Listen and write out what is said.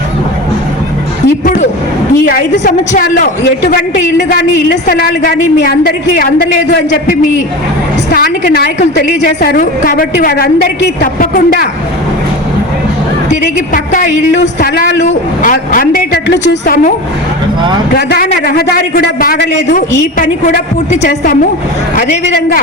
ఇప్పుడు ఈ 5 సంవత్సరాల్లో ఎటువంటి ఇల్లు కానీ ఇల్లు స్థలాలు కానీ మీ అందరికీ అందలేదు అని చెప్పి మీ స్థానిక నాయకులు తెలియజేశారు. కాబట్టి వారందరికీ తప్పకుండా తిరిగి పక్కా ఇల్లు స్థలాలు అందేటట్లు చూస్తాము. ప్రధాన రహదారి కూడా బాగలేదు, ఈ పని కూడా పూర్తి చేస్తాము. అదేవిధంగా.